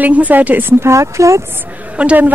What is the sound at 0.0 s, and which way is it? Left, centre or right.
Speech, right.